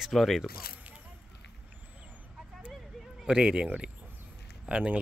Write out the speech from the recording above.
Explore ചെയ്തു. ഒരു ഏരിയയും കൂടി അത് നിങ്ങൾ.